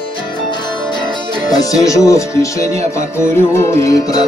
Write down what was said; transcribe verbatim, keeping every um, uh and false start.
Посижу в тишине, покурю и про.